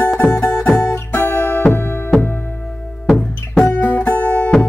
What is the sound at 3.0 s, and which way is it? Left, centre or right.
Music, centre.